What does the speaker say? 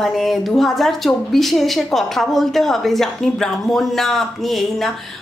মানে 2024-এ এসে কথা বলতে হবে যে আপনি ব্রাহ্মণ না, আপনি এই না।